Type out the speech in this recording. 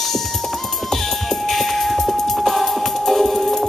(no speech)